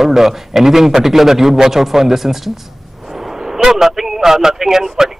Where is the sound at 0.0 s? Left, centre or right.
Centre.